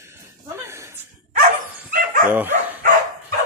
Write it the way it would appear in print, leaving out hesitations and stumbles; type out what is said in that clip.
Jo.